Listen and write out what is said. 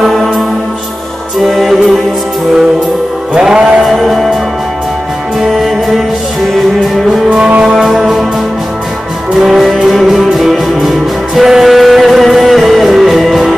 Days go by, wish you on rainy day.